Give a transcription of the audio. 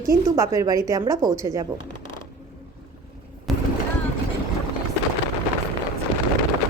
কিন্তু বাপের বাড়িতে আমরা পৌঁছে যাব।